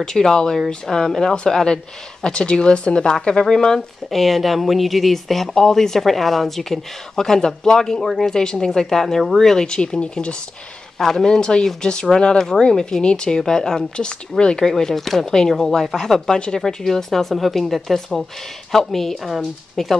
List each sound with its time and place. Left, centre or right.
0.0 s speech: centre
4.1 s speech: centre; by 10.3 s left
11.0 s speech: centre
14.7 s speech: centre
16.3 s speech: left
16.6 s speech: centre